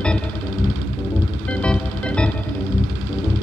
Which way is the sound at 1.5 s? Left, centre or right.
Left.